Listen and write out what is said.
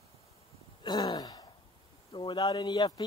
Or without any FP.